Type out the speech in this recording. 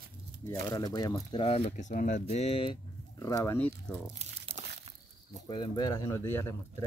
Y ahora les voy a mostrar lo que son las de rabanito. Como pueden ver, hace unos días les mostré.